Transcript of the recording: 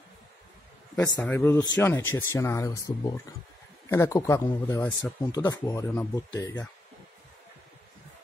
Questa è una riproduzione eccezionale, questo borgo. Ed ecco qua come poteva essere appunto da fuori una bottega.